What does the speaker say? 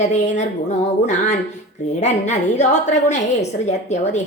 നിർഗുണോ ഗുണാൻ ക്രീഡന്നതീതോത്ര ഗുണേ സൃജത്യവധി.